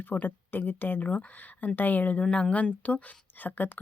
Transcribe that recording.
Photo ತೆಗಿತಾಯಿದ್ರು ಅಂತ ಹೇಳಿದ್ರು. ನನಗಂತೂ ಸಖತ್.